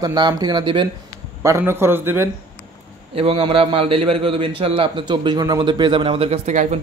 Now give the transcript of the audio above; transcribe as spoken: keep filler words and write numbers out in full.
আপনার নাম ঠিকানা দিবেন, পাঠানোর খরচ দিবেন এবং আমরা মাল ডেলিভারি করে দেবো ইনশাল্লাহ। আপনার চব্বিশ ঘন্টার মধ্যে পেয়ে যাবেন আমাদের কাছ থেকে আইফোন।